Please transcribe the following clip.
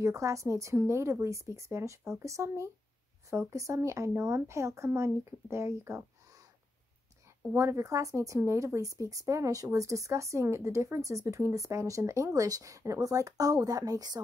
Your classmates who natively speak Spanish, focus on me. Focus on me. I know I'm pale. Come on, you can, there you go. One of your classmates who natively speaks Spanish was discussing the differences between the Spanish and the English, and it was like, oh, that makes so